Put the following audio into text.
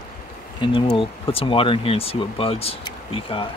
And then we'll put some water in here and see what bugs we got.